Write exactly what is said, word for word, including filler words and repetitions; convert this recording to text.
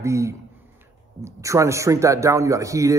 Be trying to shrink that down. You gotta heat it.